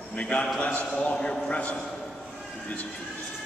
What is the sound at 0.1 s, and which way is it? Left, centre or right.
A man's voice, left.